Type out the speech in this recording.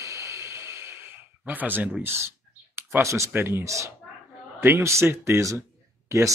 Vá fazendo isso. Faça uma experiência. Tenho certeza que essa